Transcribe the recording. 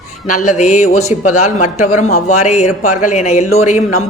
நல்லதையே யோசிப்பதால் மற்றவரும் அவ்வாறே இருப்பார்கள் என எல்லோரையும்.